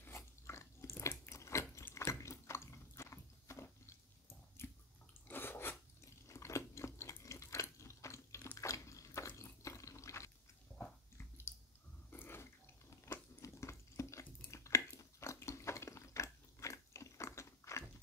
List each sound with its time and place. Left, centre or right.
0.0 s biting: left
2.0 s a sound: left
5.3 s sneeze: left
6.2 s chewing: left
8.5 s water: left
11.1 s squish: left
12.1 s water: left
13.0 s a sound: left